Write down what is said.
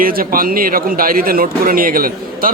দিয়েছে পাননি, এরকম ডায়েরিতে নোট করে নিয়ে গেলেন। তার।